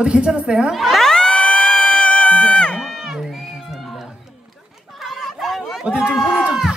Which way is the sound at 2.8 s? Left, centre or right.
Centre.